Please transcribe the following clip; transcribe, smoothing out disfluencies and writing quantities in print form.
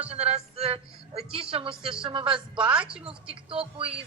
Кожен раз тішимося, що ми вас бачимо в Тіктоку і.